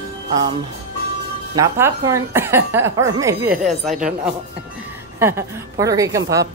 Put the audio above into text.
Not popcorn, or maybe it is, I don't know. Puerto Rican popcorn.